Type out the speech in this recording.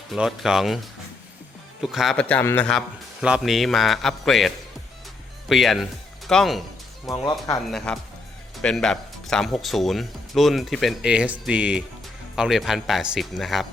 รถของ ลูกค้าประจำนะครับ รอบนี้มาอัปเกรด เปลี่ยนกล้องมองรอบคันนะครับ เป็นแบบ 360 รุ่นที่เป็น AHD ความละเอียด1080 นะครับ